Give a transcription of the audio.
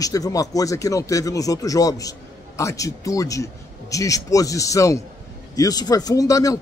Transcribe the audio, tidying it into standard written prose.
Teve uma coisa que não teve nos outros jogos: atitude, disposição. Isso foi fundamental.